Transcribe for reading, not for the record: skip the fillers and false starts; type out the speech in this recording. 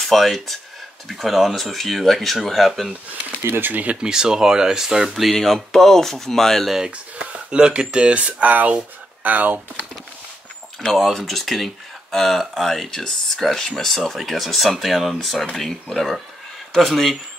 Fight, to be quite honest with you. I can show you what happened. He literally hit me so hard I started bleeding on both of my legs. Look at this. Ow. Ow. No, I'm just kidding. I just scratched myself, I guess, or something. I don't start bleeding, whatever. Definitely.